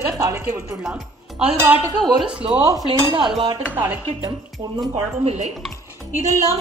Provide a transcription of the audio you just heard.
இதை தழைக்க விட்டுடலாம். அது பாட்டுக்கு ஒரு ஸ்லோ ஃப்ளேமில் அது பாட்டுக்கு தழைக்கட்டும், ஒன்றும் குழப்பம் இல்லை. இதெல்லாம்.